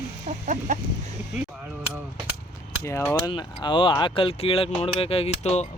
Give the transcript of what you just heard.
ಯಾವನ್ ಅವ ಆಕಲ್ ಕೀಳಕ್ ನೋಡ್ಬೇಕಾಗಿತ್ತು.